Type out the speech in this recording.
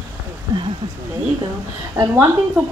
There you go. And one thing to